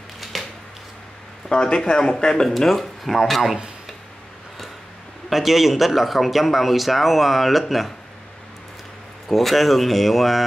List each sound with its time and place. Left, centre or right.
0.2 s a sound: centre
1.5 s speech: centre
2.6 s speech: centre
5.3 s speech: centre
9.3 s speech: centre